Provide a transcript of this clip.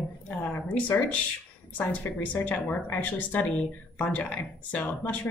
Research, scientific research at work, I actually study fungi. So mushrooms.